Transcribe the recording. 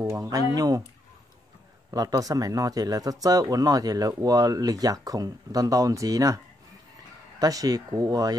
Nqaij nyuj los rau xab maim no ces lawv txawj txawj ua noj ces lawv ua lwm yam khoom ntau ntau ntxiv na. Tab sis kuv ua.